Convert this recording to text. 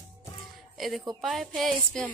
ये देखो पाइप है, इसमें हम।